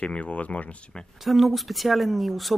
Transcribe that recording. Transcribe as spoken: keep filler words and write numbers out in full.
Всеми его возможностями. Това е много специален и особен.